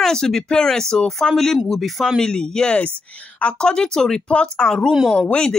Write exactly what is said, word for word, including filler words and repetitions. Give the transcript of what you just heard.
Parents will be parents, so family will be family. Yes. According to reports and rumor wey dey.